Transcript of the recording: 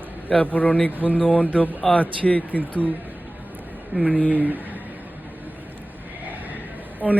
তারপর অনেক বন্ধু বান্ধব আছে, কিন্তু মানে অনেক।